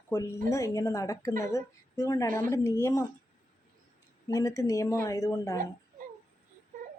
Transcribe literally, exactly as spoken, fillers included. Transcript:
കൊന്ന് ഇങ്ങനെ നടക്കുന്നത് ഇതുകൊണ്ടാണ്. നമ്മുടെ നിയമം ഇങ്ങനത്തെ നിയമം ആയതുകൊണ്ടാണ്.